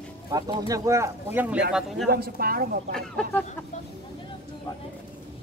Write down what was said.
Patuhnya gua puyeng lihat patuhnya. Uang separuh nggak apa-apa.